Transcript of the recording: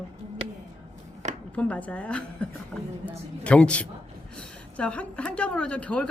봄 맞아요? 경칩. 자, 환경으로 좀 겨울.